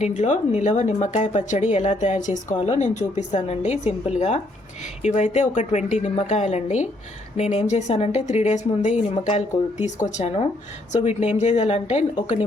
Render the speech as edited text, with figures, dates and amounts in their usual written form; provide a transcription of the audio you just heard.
ఇంట్లో నిలవ నిమ్మకాయ పచ్చడి ఎలా తయారు చేసుకోవాలో నేను చూపిస్తానండి సింపుల్గా. ఇవైతే ఒక 20 నిమ్మకాయలండి. నేనేం చేశానంటే 3 డేస్ ముందే ఈ నిమ్మకాయలు తీసుకొచ్చాను. సో వీటిని ఏం చేయాలంటే ఒక